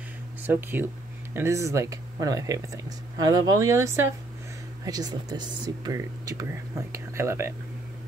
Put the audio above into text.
So cute. And this is like one of my favorite things. I love all the other stuff. I just love this super duper, like, I love it.